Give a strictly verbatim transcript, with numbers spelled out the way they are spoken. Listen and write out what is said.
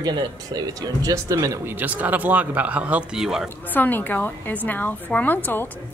We're gonna play with you in just a minute. We just got a vlog about how healthy you are. So Nico is now four months old.